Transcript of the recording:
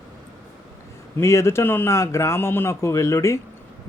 మీ ఎదుటనున్న గ్రామమునకు వెళ్ళుడి.